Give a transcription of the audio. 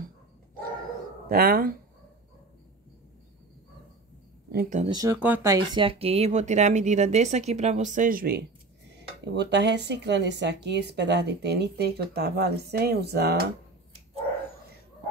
Tá? Então, deixa eu cortar esse aqui e vou tirar a medida desse aqui pra vocês verem. Eu vou tá reciclando esse aqui, esse pedaço de TNT que eu tava ali sem usar.